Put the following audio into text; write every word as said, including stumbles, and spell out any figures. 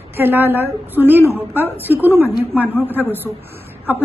ঠেলাৱালা যোনেই নহওক বা যিকোনো মানুহে মানুহৰ কথা কৈছোঁ।